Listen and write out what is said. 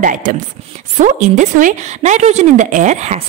Atoms. So in this way, nitrogen in the air has